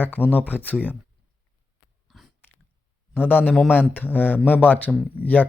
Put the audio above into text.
Як воно працює. На даний момент ми бачимо, як